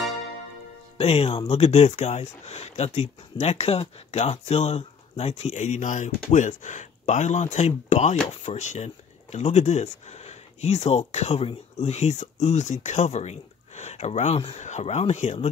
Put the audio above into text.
Bam! Look at this, guys. Got the NECA Godzilla 1989 with Biollante Bio version. And look at this. He's all covering, he's oozing covering around him. Look.